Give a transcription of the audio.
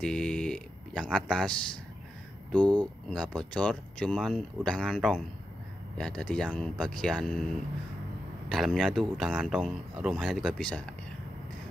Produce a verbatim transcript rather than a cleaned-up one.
Di yang atas tuh nggak bocor, cuman udah ngantong ya. Jadi yang bagian dalamnya itu udah ngantong, rumahnya juga bisa ya.